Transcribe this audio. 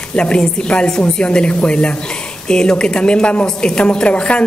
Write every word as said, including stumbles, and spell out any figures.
La principal función de la escuela. Eh, lo que también vamos, estamos trabajando.